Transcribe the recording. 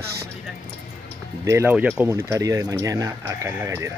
De la olla comunitaria de mañana acá en La Gallera.